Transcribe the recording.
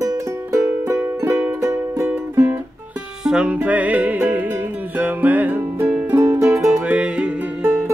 Some things are meant to be.